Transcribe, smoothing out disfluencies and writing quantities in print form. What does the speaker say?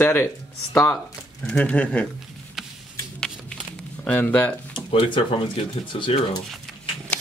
Set it. Stop. And that. What if Terraformings get hit to 0?